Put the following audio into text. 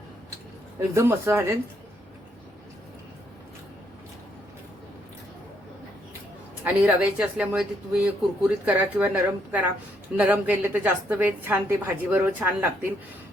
एकदम मस्त झाले. आणि रव्याचे असल्यामुळे ते तुम्ही कुरकुरीत करा किंवा नरम करा. नरम केले तर जास्त वेळ छान ते भाजीबरोबर छान लागतील.